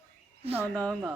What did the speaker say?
No, no, no.